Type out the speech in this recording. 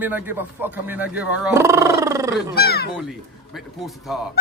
Me not give a fuck, I mean I give a rock. Bedroom bully, make the pussy talk.